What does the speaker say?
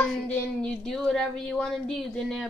And then you do whatever you want to do. Then they'll